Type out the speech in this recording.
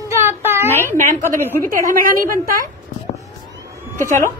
जाता है। नहीं, मैम का तो बिल्कुल भी टेढ़ा मेढ़ा नहीं बनता है। तो चलो।